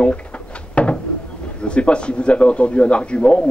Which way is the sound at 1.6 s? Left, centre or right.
Left.